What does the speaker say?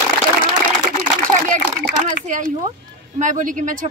तो वहाँ मेरे से फिर पूछा गया कि तुम कहाँ से आई हो। मैं बोली कि मैं।